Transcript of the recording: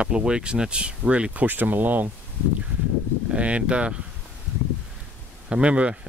Couple of weeks, and it's really pushed them along. And I remember